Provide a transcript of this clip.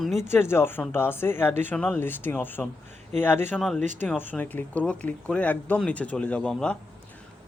নিচের যে অপশনটা আছে additional listing option, এই অ্যাডিশনাল লিস্টিং অপশনে ক্লিক করব। ক্লিক করে একদম নিচে চলে যাব আমরা।